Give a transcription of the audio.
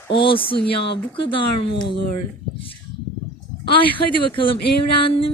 Olsun ya, bu kadar mı olur? Ay hadi bakalım, evrenlim.